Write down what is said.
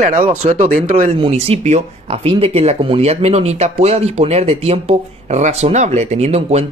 Declarado asueto dentro del municipio a fin de que la comunidad menonita pueda disponer de tiempo razonable, teniendo en cuenta.